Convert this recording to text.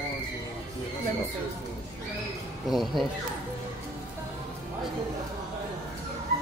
Let me see. Mm-hmm.